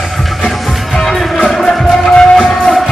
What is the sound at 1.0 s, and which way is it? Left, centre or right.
Music, centre.